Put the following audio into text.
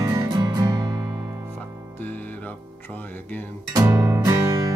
Fucked it up, try again.